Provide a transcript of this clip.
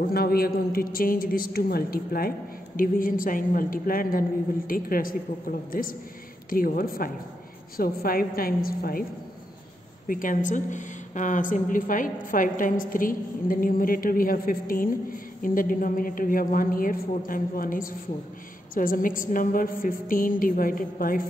Now we are going to change this to multiply, division sign multiply, and then we will take reciprocal of this 3 over 5. So 5 times 5, we cancel, simplify, 5 times 3, in the numerator we have 15, in the denominator we have 1 here, 4 times 1 is 4. So as a mixed number, 15 divided by